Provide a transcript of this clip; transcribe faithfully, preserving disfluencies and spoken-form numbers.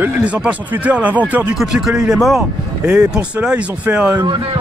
Ils en parlent sur Twitter, l'inventeur du copier-coller, il est mort. Et pour cela, ils ont fait un,